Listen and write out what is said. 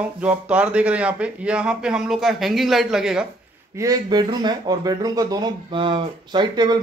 जो आप तार देख रहे हैं यहाँ पे, यहाँ पे हम लोग का हैंगिंग लाइट लगेगा। ये एक बेडरूम है और बेडरूम का दोनों साइड टेबल।